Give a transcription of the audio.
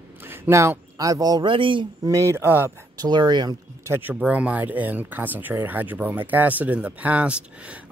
Now, I've already made up tellurium tetrabromide and concentrated hydrobromic acid in the past.